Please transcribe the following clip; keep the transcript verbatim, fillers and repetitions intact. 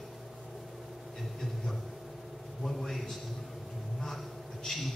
In, in the government. One way is do not achieve.